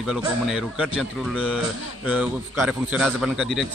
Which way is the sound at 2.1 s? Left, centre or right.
Centre.